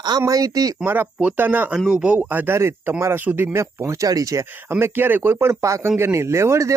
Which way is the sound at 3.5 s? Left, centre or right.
Right.